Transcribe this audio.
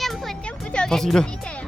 점프 점프 저기 다시 이래. 뛰세요.